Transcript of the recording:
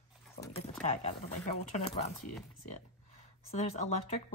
So let me get the tag out of the way here. We'll turn it around so you can see it. So there's electric